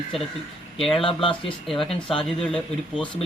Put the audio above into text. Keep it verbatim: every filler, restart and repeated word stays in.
മത്സരത്തിൽ കേരള ബ്ലാസ്റ്റേഴ്സ് ഇറങ്ങാൻ സാധ്യതയുള്ള ഒരു പോസിബിൾ.